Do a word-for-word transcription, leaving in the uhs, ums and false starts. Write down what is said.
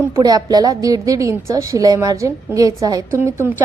पुढे आपल्याला दीड दीड इंच शिलाई मार्जिन घ्यायचं आहे. तुम्ही तुमच्या.